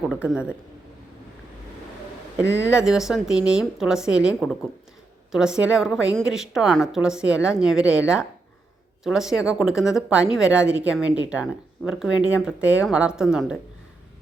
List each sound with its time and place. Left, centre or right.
0.1 s a woman's voice: centre
2.4 s speech: right
2.6 s a woman's voice: centre